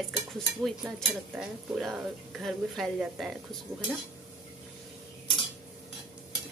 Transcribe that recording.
इसका खुशबू इतना अच्छा लगता है, पूरा घर में फैल जाता है खुशबू, है ना।